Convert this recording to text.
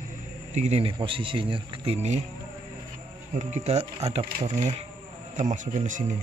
Jadi gini nih posisinya seperti ini. Baru kita adaptornya kita masukin di sini.